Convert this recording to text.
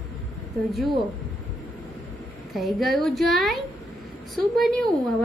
તો જુઓ, થઈ ગયું જોઈન. શું બન્યું?